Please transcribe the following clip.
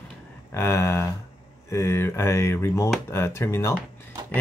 A remote terminal.